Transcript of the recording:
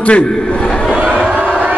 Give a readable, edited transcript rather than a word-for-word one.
Thing.